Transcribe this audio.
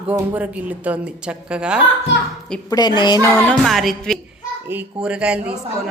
గోంగూర గిల్లుతోంది చక్కగా. ఇప్పుడే నేను మా రిత్వి ఈ కూరగాయలు తీసుకొని.